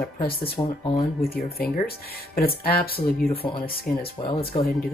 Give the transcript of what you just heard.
Press this one on with your fingers, but it's absolutely beautiful on the skin as well. Let's go ahead and do